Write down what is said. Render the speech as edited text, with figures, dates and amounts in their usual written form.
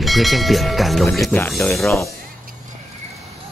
เพื่อแจ้งเตือนการลงคลิปใหม่ บรรยากาศโดยรอบ